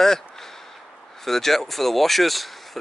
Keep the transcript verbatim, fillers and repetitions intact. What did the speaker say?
For the jet, for the washers, for